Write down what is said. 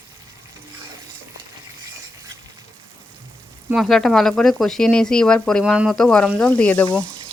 মশলাটা ভালো করে কষিয়ে নিয়েছি। এবার পরিমাণ মতো গরম জল দিয়ে দেবো।